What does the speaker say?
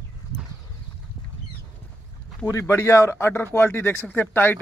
पूरी बढ़िया और अडर क्वालिटी देख सकते हैं, टाइट।